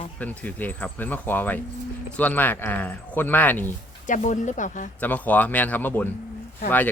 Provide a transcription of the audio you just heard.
เพิ่นถือเลขครับ เพิ่นมาขอไว้ ส่วนมากคนมานี่ จะบนหรือเปล่าคะ จะมาขอแม่นครับมาบน ค่ะ ว่าอยาก